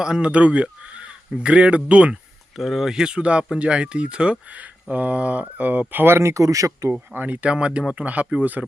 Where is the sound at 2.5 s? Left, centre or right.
Centre; by 6.1 s right.